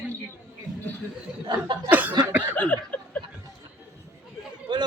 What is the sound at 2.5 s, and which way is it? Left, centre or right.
Chuckle, left.